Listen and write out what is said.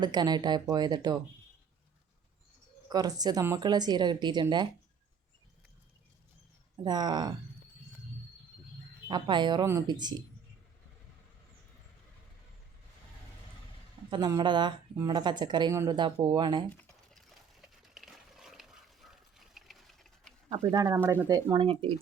എടുക്കാനായിട്ടാണ് പോയത് കേട്ടോ. കുറച്ച് നമുക്കുള്ള ചീര കിട്ടിയിട്ടുണ്ടേ. അതാ ആ പയറും അങ്ങ് പിച്ചി. അപ്പം നമ്മുടെ പച്ചക്കറിയും കൊണ്ട് ഇതാ പോവാണേ. അപ്പോൾ ഇതാണ് നമ്മുടെ ഇന്നത്തെ മോർണിംഗ് ആക്ടിവിറ്റി.